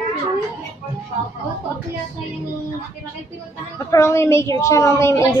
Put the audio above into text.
Ewan ko, ako yata yun ni Ate Raquel, pinuntahan ko. Apparently make your channel name in.